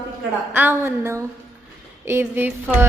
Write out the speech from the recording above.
ఇక్కడ. అవును, ఇది.